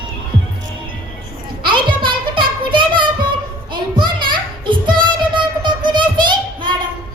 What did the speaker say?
5 రూపాయలకు తక్కువ చేయి బాబు. వెళ్ళిపోనా? ఇస్తూ 5 రూపాయలకు తక్కువ చేసి. మేడం.